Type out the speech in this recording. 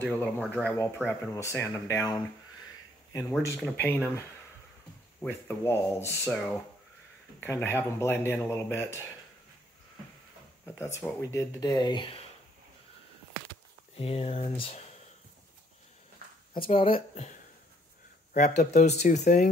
Do a little more drywall prep and we'll sand them down. And we're just gonna paint them with the walls, so kind of have them blend in a little bit. But that's what we did today. And that's about it. Wrapped up those two things.